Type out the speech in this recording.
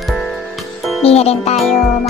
Di na rin tayo.